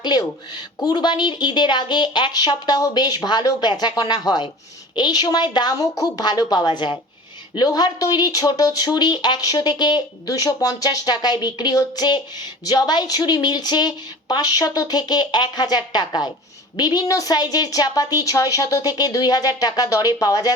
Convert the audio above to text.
থাকলেও কুরবানির ঈদের আগে এক সপ্তাহ বেশ ভালো বেচাকেনা হয়। এই সময় দামও খুব ভালো পাওয়া যায়। লোহার তৈরি ছোট ছুরি 100 থেকে 250 টাকায় বিক্রি হচ্ছে। জবাই ছুরি মিলছে 500 থেকে 1000 টাকায়। বিভিন্ন সাইজের চাপাতি 600 থেকে 2000 টাকা দরে পাওয়া যাচ্ছে।